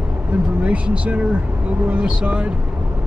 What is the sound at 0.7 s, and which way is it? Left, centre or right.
Speech, right.